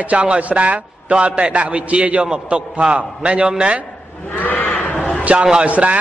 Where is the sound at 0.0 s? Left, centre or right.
Right.